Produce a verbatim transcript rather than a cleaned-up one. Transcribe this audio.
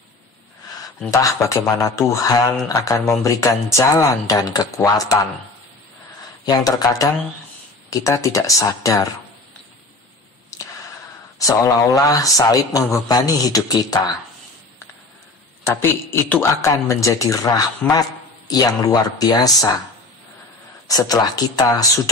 Entah bagaimana Tuhan akan memberikan jalan dan kekuatan yang terkadang kita tidak sadar. Seolah-olah salib membebani hidup kita. Tapi itu akan menjadi rahmat yang luar biasa setelah kita sudah